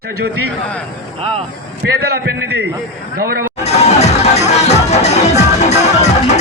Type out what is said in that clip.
జ్యోతి, పేదల పెన్నిది గౌరవ.